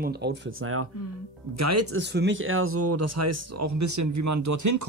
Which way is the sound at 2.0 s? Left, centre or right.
Right.